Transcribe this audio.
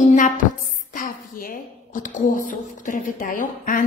Na podstawie odgłosów, które wydają.